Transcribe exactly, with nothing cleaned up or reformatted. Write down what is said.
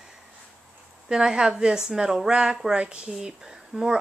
Then I have this metal rack where I keep more